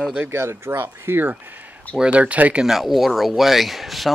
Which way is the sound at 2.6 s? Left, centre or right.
Centre.